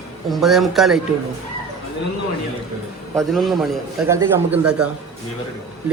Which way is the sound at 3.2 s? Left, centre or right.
Centre.